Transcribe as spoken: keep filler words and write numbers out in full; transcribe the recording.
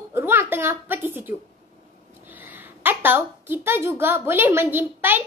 ruang tengah peti sejuk. Atau kita juga boleh menyimpan.